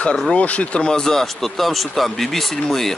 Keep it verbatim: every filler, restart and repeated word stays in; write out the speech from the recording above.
Хорошие тормоза, что там, что там, би би семь.